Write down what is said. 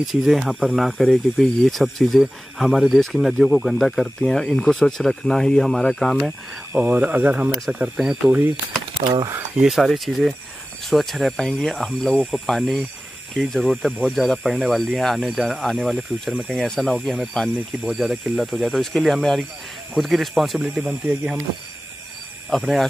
चीज़ें यहाँ पर ना करें, क्योंकि ये सब चीज़ें हमारे देश की नदियों को गंदा करती हैं। इनको स्वच्छ रखना ही हमारा काम है और अगर हम ऐसा करते हैं तो ही ये सारी चीज़ें स्वच्छ रह पाएंगी। हम लोगों को पानी की ज़रूरतें बहुत ज़्यादा पड़ने वाली हैं आने वाले फ्यूचर में। कहीं ऐसा ना हो कि हमें पानी की बहुत ज़्यादा किल्लत हो जाए। तो इसके लिए हमारी खुद की रिस्पॉन्सिबिलिटी बनती है कि हम अपने आस।